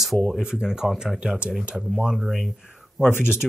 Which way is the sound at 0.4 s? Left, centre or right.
Centre.